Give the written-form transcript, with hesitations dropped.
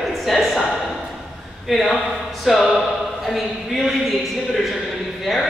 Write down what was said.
It says something, you know? So, I mean, really, the exhibitors are going to be very